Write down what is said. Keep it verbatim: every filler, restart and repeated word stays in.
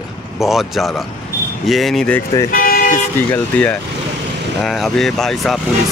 बहुत ज़्यादा। ये नहीं देखते किसकी गलती है। अब ये भाई साहब पुलिस।